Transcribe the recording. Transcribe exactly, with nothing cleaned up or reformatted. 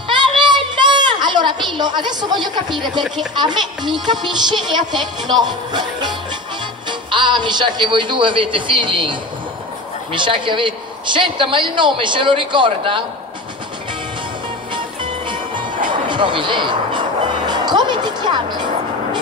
Allora, Billo, adesso voglio capire perché a me mi capisce e a te no. Ah, mi sa che voi due avete feeling. Mi sa che avete... Senta, ma il nome se lo ricorda? Provi lei. Come ti chiami?